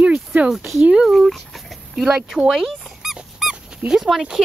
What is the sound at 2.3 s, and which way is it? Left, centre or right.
Dog, centre.